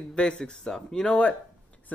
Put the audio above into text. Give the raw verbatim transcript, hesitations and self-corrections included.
Basic stuff. You know what?